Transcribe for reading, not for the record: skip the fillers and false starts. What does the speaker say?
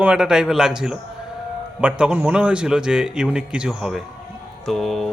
একটা টাইপের লাগছিল। বাট তখন মনে হয়েছিল যে ইউনিক কিছু হবে। তো।